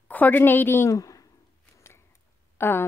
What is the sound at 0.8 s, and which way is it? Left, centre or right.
Speech, left.